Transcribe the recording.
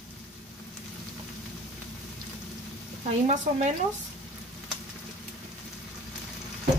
Ahí más o menos.